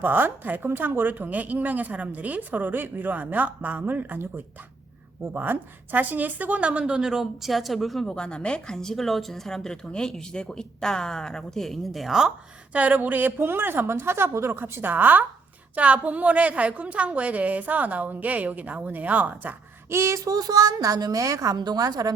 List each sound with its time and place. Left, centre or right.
0.0 s speech: right
5.3 s speech: right; by 8.0 s centre
8.0 s speech: centre
12.7 s speech: right
19.9 s a woman's voice: right
21.5 s a woman's voice: right